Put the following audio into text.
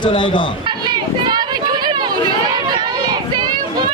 चलाएगा।